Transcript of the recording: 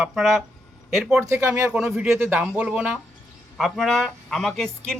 আপনারা এরপর থেকে আমি আর কোনো ভিডিওতে দাম বলবো না, আপনারা আমাকে স্ক্রিন।